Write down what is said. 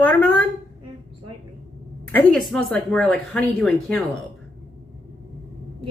Watermelon? Yeah, slightly. I think it smells like more like honeydew and cantaloupe.